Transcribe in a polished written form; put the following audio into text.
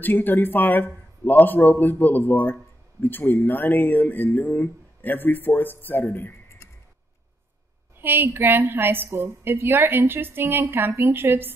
1335 Los Robles Boulevard between 9 a.m. and noon every fourth Saturday. Hey Grant High School, if you are interested in camping trips,